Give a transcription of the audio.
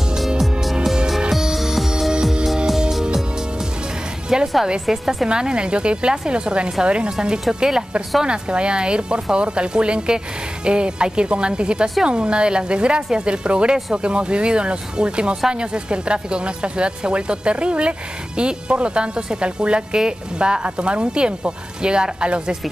Ya lo sabes, esta semana en el Jockey Plaza y los organizadores nos han dicho que las personas que vayan a ir, por favor, calculen que hay que ir con anticipación. Una de las desgracias del progreso que hemos vivido en los últimos años es que el tráfico en nuestra ciudad se ha vuelto terrible y por lo tanto se calcula que va a tomar un tiempo llegar a los desfiles.